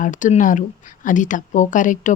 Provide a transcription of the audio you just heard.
ఆడుతున్నారు. అది తప్పో కరెక్టో.